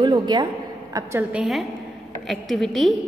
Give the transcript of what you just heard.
हो गया। अब चलते हैं एक्टिविटी।